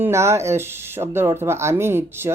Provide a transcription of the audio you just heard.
না শব্দের অর্থ আমি নিশ্চয়।